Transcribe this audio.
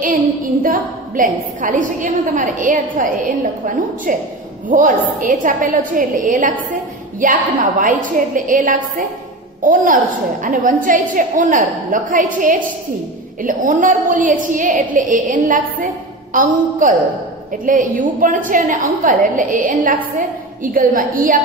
N in the blanks. ખાલી જગ્યામાં તમારે એ અથવા એ એન લખવાનું છે. હોર્સ, એચ આપેલો છે એટલે એ લાગશે. યાકમાં વાય છે એટલે એ લાગશે. ઓનર છે અને વંચાય છે ઓનર, લખાય છે એચ થી, એટલે ઓનર બોલીએ છીએ એટલે એ એન લાગશે. અંકલ એટલે યુ પણ છે અને અંકલ એટલે એ એન લાગશે. ઈગલમાં ઈ.